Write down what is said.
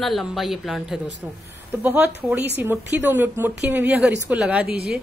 लंबा ये प्लांट है दोस्तों। तो बहुत थोड़ी सी मुट्ठी, दो मुट्ठी में भी अगर इसको लगा दीजिए।